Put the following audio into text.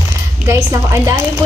Guys, naku, ang dami po.